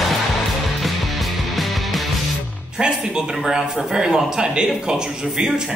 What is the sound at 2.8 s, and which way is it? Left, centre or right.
Speech, centre.